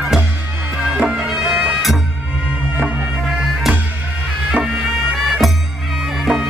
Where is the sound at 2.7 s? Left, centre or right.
Right.